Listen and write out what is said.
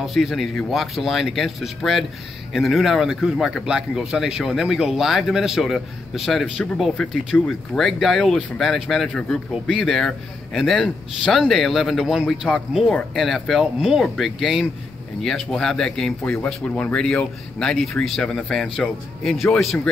Season. He walks the line against the spread in the noon hour on the Coons Market Black and Gold Sunday Show. And then we go live to Minnesota, the site of Super Bowl 52 with Greg Diolis from Vantage Management Group, who'll be there. And then Sunday, 11 to 1, we talk more NFL, more big game. And yes, we'll have that game for you. Westwood One Radio, 93.7 The Fan. So enjoy some great.